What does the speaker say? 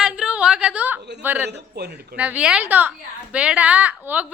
ಅಂದ್ರು ಹೋಗೋದು ಬರೋದು. ಫೋನ್ ಹಿಡ್ಕೊಂಡು. ನಾವ್ ಹೇಳ್ದೋ ಬೇಡ ಹೋಗ್.